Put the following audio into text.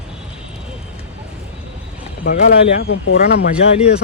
बघायला आल्या, पण पोरांना मजा आली असं.